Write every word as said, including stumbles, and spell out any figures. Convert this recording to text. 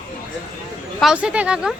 पाऊस येते का ग?